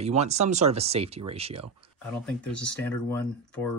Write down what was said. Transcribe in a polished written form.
You want some sort of a safety ratio. I don't think there's a standard one for